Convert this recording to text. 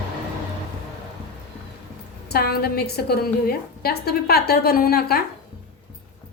चांगलं मिक्स करून घेऊया. जास्त बी पातळ बनवू नका.